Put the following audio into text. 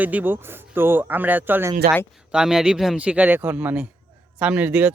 দিব। তো আমরা চলেন যাই। তো আমি আর ইব্রাহিম শিকার এখন মানে সামনের দিকে।